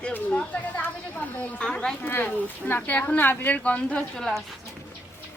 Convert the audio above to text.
নাকে এখন আবিরের গন্ধ চলে আসছে।